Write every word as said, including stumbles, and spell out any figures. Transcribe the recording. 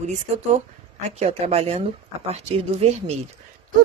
Por isso que eu tô aqui, ó, trabalhando a partir do vermelho.